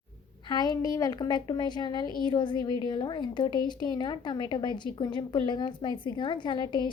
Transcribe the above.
Hi అండి, welcome back to my channel. ఈరోజు ఈ వీడియోలో ఎంతో టేస్టీ అయిన టమాటో బజ్జీ, కొంచెం పుల్లగా స్పైసీగా చాలా టేస్ట్.